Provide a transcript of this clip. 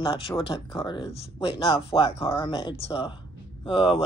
Not sure what type of car it is. Wait, not a flat car. I meant it's a... Oh,